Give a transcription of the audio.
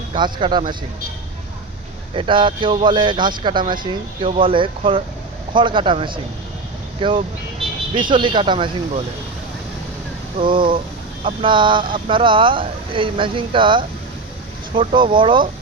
ঘাস কাটা মেশিন। এটা কেউ বলে ঘাস কাটা মেশিন, কেউ বলে খড় কাটা মেশিন, কেউ বিচলি কাটা মেশিন বলে। তো আপনারা এই মেশিনটা ছোট বড়।